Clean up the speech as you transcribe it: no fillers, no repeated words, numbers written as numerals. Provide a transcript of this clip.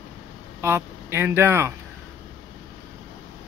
Up and down.